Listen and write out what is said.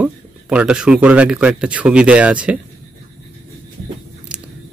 পড়াটা শুরু করার আগে কয়েকটা ছবি দেয়া আছে।